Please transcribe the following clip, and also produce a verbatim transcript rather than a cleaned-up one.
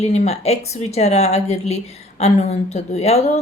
ನಿಮ್ಮ ಎಕ್ಸ್ ವಿಚಾರ ಆಗಿರಲಿ ಅನ್ನುವಂಥದ್ದು ಯಾವುದೋ.